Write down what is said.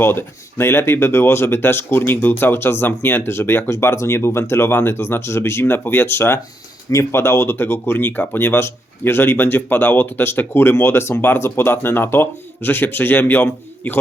Wody. Najlepiej by było, żeby też kurnik był cały czas zamknięty, żeby jakoś bardzo nie był wentylowany, to znaczy, żeby zimne powietrze nie wpadało do tego kurnika, ponieważ jeżeli będzie wpadało, to też te kury młode są bardzo podatne na to, że się przeziębią i